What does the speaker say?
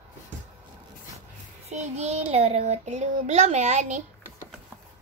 Siji, loro, telu. Belum ya ini.